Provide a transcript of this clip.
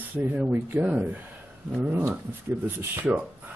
See how we go. All right, let's give this a shot.